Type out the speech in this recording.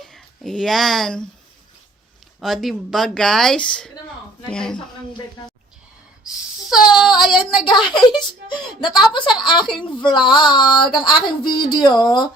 Ayan. O, di ba guys? Ayan. So, ayan na guys. Natapos ang aking vlog, ang aking video.